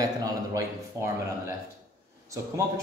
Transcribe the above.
Ethanol on the right and formate on the left. So come up with